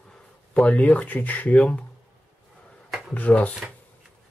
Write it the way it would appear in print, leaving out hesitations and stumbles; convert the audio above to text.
полегче, чем джаз.